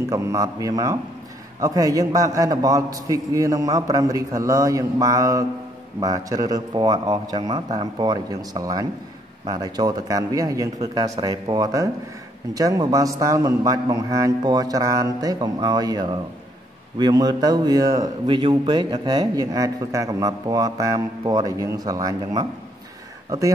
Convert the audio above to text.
កំណត់វាមក។ OK យើងបើក enable speak វានឹងមក primary color យើងបើកបាទជ្រើសរើសពណ៌អស់អញ្ចឹងមកតាមពណ៌ដែលយើងស្រឡាញ់បាទហើយចូលទៅកាន់វាហើយយើងធ្វើការសេរីពណ៌ទៅ។អញ្ចឹង mobile style មិនបាច់បង្ហាញពណ៌ច្រើនទេកុំឲ្យវាមើលទៅវាយូរពេក។ OK យើងអាចធ្វើការកំណត់ពណ៌តាមពណ៌ដែលយើងស្រឡាញ់អញ្ចឹងមកឧទា។